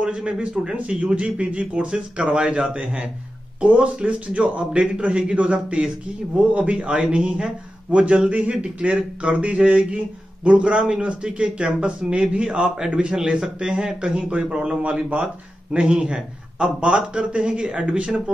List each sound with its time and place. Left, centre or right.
0.0 s speech: centre